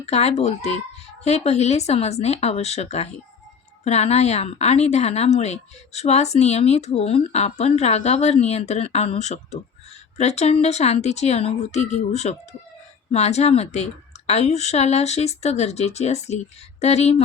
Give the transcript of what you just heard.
काय बोलते हे पहिले समजणे आवश्यक आहे. प्राणायाम आणि ध्यानामुळे श्वास नियमित होऊन आपण रागावर नियंत्रण आणू शकतो, प्रचंड शांतीची अनुभूती घेऊ शकतो. माझ्या मते आयुष्याला शिस्त गरजेची असली तरी.